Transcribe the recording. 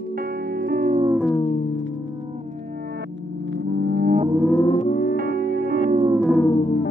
(no speech)